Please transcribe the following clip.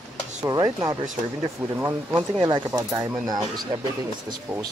So right now they're serving the food, and one thing I like about Diamond now is everything is disposable.